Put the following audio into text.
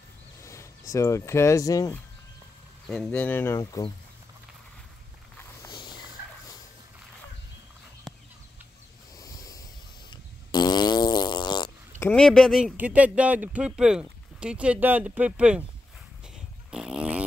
So a cousin and then an uncle. Come here, Billy. Get that dog to poo-poo. Teach that dog to poo-poo.